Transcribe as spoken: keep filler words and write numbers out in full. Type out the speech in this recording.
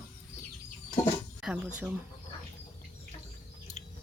ท่านผู้ชม